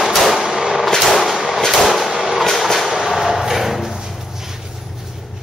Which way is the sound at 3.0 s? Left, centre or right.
Centre.